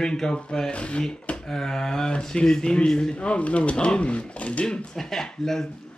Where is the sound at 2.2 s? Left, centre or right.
Centre; by 4.6 s left.